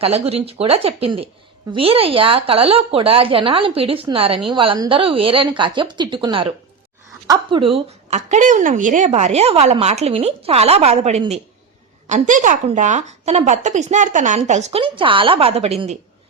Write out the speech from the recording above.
కల గురించి కూడా చెప్పింది. వీరయ్య కలలో కూడా జనాలను పీడిస్తున్నారని వాళ్ళందరూ వీరయ్యని కాసేపు తిట్టుకున్నారు. అప్పుడు అక్కడే ఉన్న వీరయ్య భార్య వాళ్ళ మాటలు విని చాలా బాధపడింది. అంతేకాకుండా తన భర్త పిసినారితనాన్ని తలుసుకుని చాలా బాధపడింది.